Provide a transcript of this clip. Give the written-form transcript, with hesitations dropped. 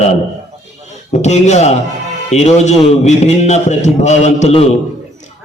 ముఖ్యంగా ఈరోజు విభిన్న ప్రతిభావంతులు.